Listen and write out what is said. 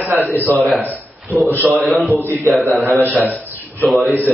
از اسارت، شاعران توصیف کردن، همش هست. شماره.